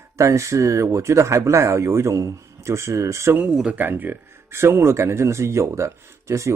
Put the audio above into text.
但是我觉得还不赖啊，有一种就是生物的感觉，生物的感觉真的是有的，就是有。